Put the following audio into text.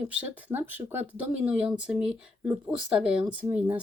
Przed na przykład dominującymi lub ustawiającymi nas.